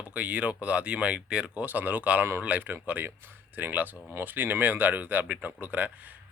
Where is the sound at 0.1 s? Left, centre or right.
Right.